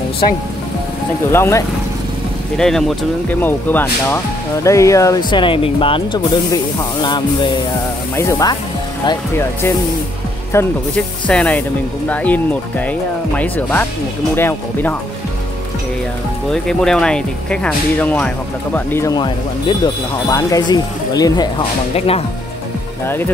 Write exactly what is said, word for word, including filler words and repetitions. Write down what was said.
Xanh, xanh Cửu Long đấy. Thì đây là một trong những cái màu cơ bản đó. Ở đây xe này mình bán cho một đơn vị họ làm về máy rửa bát. Đấy, thì ở trên thân của cái chiếc xe này thì mình cũng đã in một cái máy rửa bát, một cái model của bên họ. Thì với cái model này thì khách hàng đi ra ngoài hoặc là các bạn đi ra ngoài là các bạn biết được là họ bán cái gì và liên hệ họ bằng cách nào. Đấy, cái